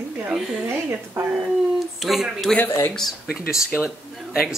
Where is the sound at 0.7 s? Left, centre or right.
Right.